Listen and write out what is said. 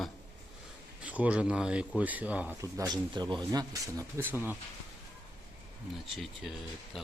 Схоже на якусь. А, тут навіть не треба ганятися, написано. Значить, так.